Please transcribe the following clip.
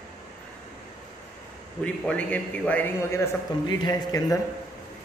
पूरी पॉलीकैब की वायरिंग वगैरह सब कंप्लीट है इसके अंदर।